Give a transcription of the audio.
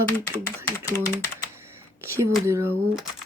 좀 좋은 키보드라고.